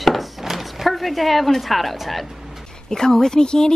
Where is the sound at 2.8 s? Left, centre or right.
Centre.